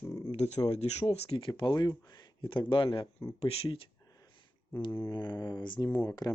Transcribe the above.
до цього дійшов, скільки палив і так далі. Пишіть. Зніму окремо.